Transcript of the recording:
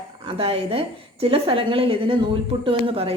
അതായത് ചില സ്ഥലങ്ങളിൽ ഇതിന് നൂൽപുട്ടുമെന്ന് പറയും.